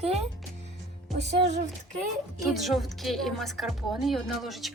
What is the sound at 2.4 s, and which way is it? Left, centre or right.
Speech, centre.